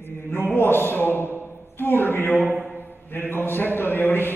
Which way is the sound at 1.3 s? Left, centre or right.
Left.